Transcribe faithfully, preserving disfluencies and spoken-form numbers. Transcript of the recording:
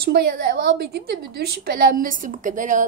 Konuşmaya devam edeyim de müdür şüphelenmesin bu kadar.